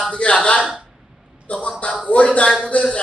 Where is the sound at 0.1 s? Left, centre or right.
Left.